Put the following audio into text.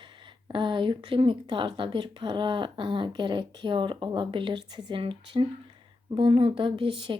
Yüklü miktarda bir para gerekiyor olabilir sizin için. Bunu da bir şekilde.